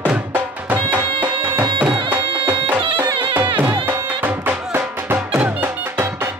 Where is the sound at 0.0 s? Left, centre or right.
Right.